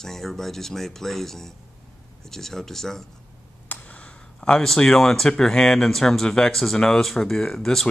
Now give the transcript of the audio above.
Everybody just made plays and it just helped us out. Obviously, you don't want to tip your hand in terms of X's and O's for this